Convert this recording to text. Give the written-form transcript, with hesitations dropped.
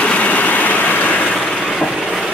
(no speech)